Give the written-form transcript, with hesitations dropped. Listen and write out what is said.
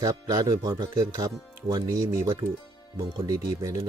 ครับร้านอวยพรพระเครื่องครับ วันนี้มีวัตถุมงคลดีๆมาแนะน